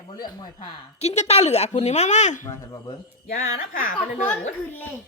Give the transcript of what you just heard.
บ่เลือกมวยผ่า กินจะตาเหลือคุณนี่มามา มาฉันว่าเบิ้ง อย่านะผ่าไปเลยเลย ขึ้นเลย